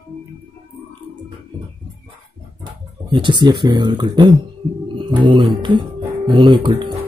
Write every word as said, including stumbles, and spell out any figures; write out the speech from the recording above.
HCF equal to மூணு into மூணு equal to.